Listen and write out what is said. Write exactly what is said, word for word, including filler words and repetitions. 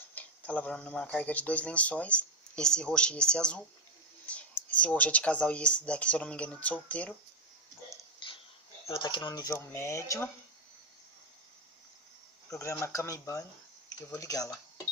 Tá lavando numa carga de dois lençóis, esse roxo e esse azul. Esse roxo é de casal e esse daqui, se eu não me engano, é de solteiro. Ela tá aqui no nível médio. Programa cama e banho. Eu vou ligá-la.